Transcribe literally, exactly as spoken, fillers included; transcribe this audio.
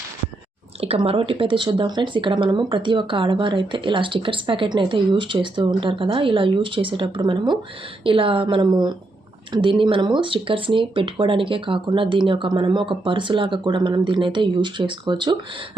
ఇక మరో టిప్ అయితే చూద్దాం ఫ్రెండ్స్. ఇక్కడ మనము ప్రతి ఒక్క ఆడవారు అయితే ఇలా స్టిక్కర్స్ ప్యాకెట్ని అయితే యూజ్ చేస్తూ ఉంటారు కదా. ఇలా యూజ్ చేసేటప్పుడు మనము ఇలా మనము దీన్ని మనము స్టిక్కర్స్ని పెట్టుకోవడానికే కాకుండా దీన్ని ఒక మనము ఒక పర్సులాగా కూడా మనం దీన్ని అయితే యూజ్ చేసుకోవచ్చు.